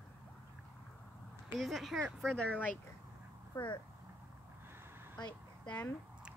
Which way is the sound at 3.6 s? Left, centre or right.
Centre.